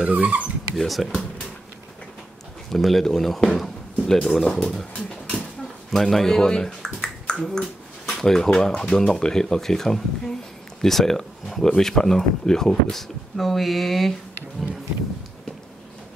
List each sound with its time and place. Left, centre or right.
0.0 s speech: right
0.7 s speech: centre
2.7 s speech: centre
3.5 s a sound: centre
4.3 s speech: centre
4.7 s dog: centre
5.9 s speech: centre